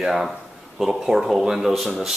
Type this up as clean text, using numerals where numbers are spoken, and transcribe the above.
Little porthole windows in the